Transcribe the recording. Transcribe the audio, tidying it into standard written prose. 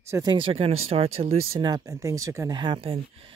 So things are going to start to loosen up and things are going to happen.